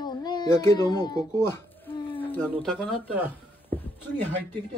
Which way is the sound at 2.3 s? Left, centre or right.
Centre.